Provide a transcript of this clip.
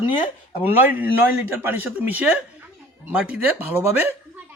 নিয়ে এবং 9 লিটার পানির সাথে মিশিয়ে মাটিতে ভালোভাবে।